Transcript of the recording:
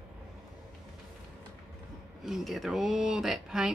And gather all that paint.